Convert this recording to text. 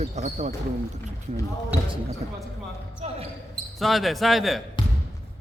나갔다가 들어오면 딱 좋긴 한데. 맞지? 아까 쏴야 돼, 쏴야 돼.